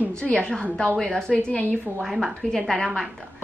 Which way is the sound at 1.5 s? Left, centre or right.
Left.